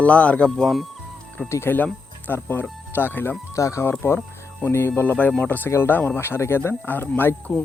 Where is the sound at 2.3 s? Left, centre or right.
Left.